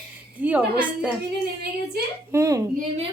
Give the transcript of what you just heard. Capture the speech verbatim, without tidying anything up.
কি অবস্থা! নেমে গেছে। হুম। নেমে।